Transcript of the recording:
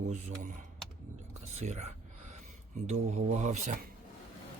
Зону для касира. Довго вагався.